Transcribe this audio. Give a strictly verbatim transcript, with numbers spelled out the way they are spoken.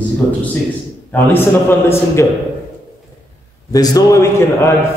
Is equal to six. Now listen up and listen good. There's no way we can add.